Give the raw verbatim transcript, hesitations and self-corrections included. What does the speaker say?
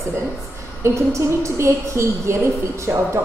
Residents and continued to be a key yearly feature of.